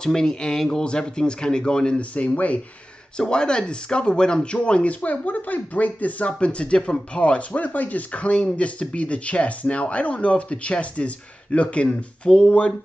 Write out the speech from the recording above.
Too many angles, everything's kind of going in the same way. So what I discovered when I'm drawing is, well, what if I break this up into different parts? What if I just claim this to be the chest? Now, I don't know if the chest is looking forward.